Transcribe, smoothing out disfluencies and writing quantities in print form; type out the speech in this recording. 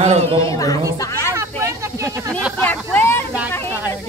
Claro, ¿cómo que no? Ni se acuerda, imagínese.